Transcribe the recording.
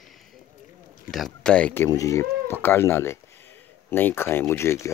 डरता है कि मुझे ये पकड़ ना ले, नहीं खाएं मुझे क्या।